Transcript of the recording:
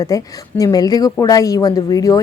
ನಿಮ್ಮೆಲ್ಲರಿಗೂ ಕೂಡ ಈ ಒಂದು ವಿಡಿಯೋ.